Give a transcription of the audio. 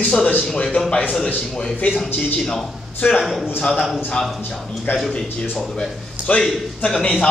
绿色的行为跟白色的行为非常接近哦，虽然有误差，但误差很小，你应该就可以接受，对不对？所以这个内插。